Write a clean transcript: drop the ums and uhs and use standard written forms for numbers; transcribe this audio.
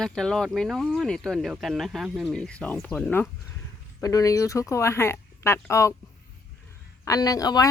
จะรอดไหมเนาะในต้นเดียวกันนะคะมันมีสองผลเนาะ ไปดูใน YouTube เขาว่าให้ตัดออก อันนึงเอาไว้